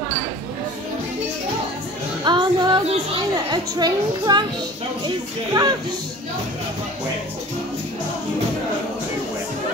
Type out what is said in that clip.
Oh no, there's been a train crash. It's crashed.